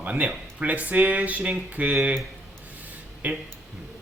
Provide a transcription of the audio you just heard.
맞네요. Flex shrink 1.